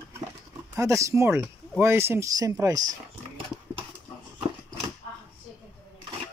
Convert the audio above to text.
Ah, that's small. Why same price?